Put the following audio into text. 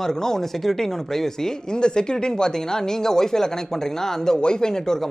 இருக்கணும். ஒன்று செக்யூரிட்டி, இன்னொன்று பிரைவசி. இந்த செக்யூரிட்டின்னு பார்த்தீங்கன்னா நீங்கள் ஒய்ஃபைல கனெக்ட் பண்ணுறீங்கன்னா அந்த ஒய்ஃபை நெட்வொர்க்கை